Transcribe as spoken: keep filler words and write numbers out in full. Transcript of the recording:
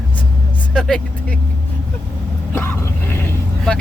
Sa rating.